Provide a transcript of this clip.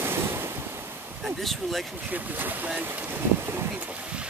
And this relationship is a pledge between two people.